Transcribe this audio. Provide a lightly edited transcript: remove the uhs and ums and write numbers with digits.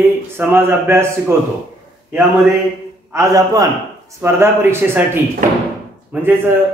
समाज अभ्यास शिकवतो. यामध्ये आज आपण स्पर्धा परीक्षेसाठी म्हणजेच.